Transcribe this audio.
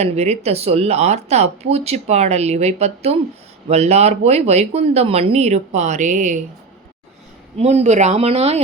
விரித்த சொல் ஆர்த்த அப்பூச்சி பாடல் இவை பத்தும் வல்லார்போய் வைகுந்தம் மன்னி இருப்பாரே. முன்பு ராமனாய்.